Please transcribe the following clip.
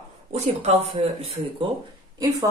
وتيبقاو في ال frigo. Une fois.